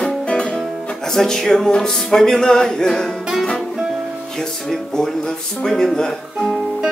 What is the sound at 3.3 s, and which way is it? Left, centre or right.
Saxophone, centre.